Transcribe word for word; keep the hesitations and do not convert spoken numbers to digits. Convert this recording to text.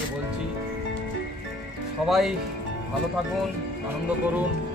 বলছি, সবাই ভালো থাকুন, আনন্দ করুন।